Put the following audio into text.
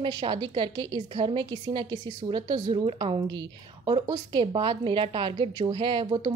मैं शादी करके इस घर में किसी न किसी सूरत तो ज़रूर आऊँगी और उसके बाद मेरा टारगेट जो है वो तुम।